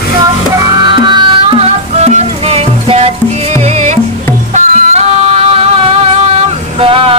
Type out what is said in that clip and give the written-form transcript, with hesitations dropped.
Kuning dadi.